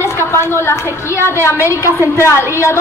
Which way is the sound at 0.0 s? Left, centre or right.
Left.